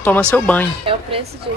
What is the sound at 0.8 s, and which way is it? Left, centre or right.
Speech, centre.